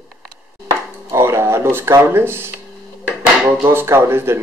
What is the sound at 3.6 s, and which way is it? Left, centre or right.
Speech, right.